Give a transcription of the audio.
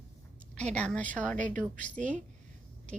এটা আমরা শহরে ঢুকছি। ঠিক।